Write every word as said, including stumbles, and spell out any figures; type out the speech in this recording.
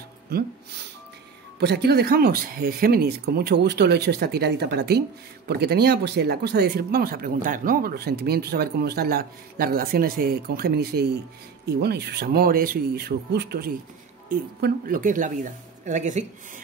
¿Mm? Pues aquí lo dejamos, eh, Géminis. Con mucho gusto lo he hecho esta tiradita para ti, porque tenía pues eh, la cosa de decir, vamos a preguntar, ¿no? Por los sentimientos, a ver cómo están la, las relaciones eh, con Géminis y, y, bueno, y sus amores y sus gustos y, y, bueno, lo que es la vida, ¿verdad que sí?